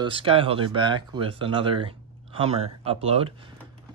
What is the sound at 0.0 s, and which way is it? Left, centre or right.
Speech, centre.